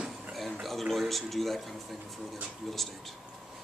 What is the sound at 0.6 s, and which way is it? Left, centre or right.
Speech, centre.